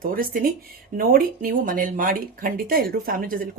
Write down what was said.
ತೋರಿಸ್ತೀನಿ ನೋಡಿ. ನೀವು ಮನೇಲಿ ಮಾಡಿ, ಖಂಡಿತ ಎಲ್ಲರೂ ಫ್ಯಾಮಿಲಿ ಜೊತೆ.